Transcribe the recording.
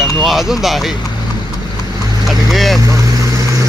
نواز ہوندا سی، چھڈ گئے ایتھوں۔